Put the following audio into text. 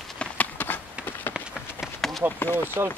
Hun prøver selv.